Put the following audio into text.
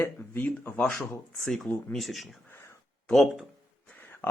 Від вашого циклу місячних. Тобто,